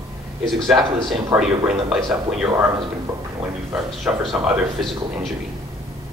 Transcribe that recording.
is exactly the same part of your brain that lights up when your arm has been broken, when you suffer some other physical injury.